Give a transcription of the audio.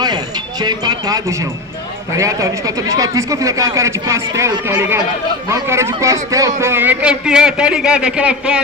Tinha empatado, João. Tá ligado? Tava 24-24, por isso que eu fiz aquela cara de pastel, tá ligado? Mó cara de pastel, pô, é campeão, tá ligado? Aquela.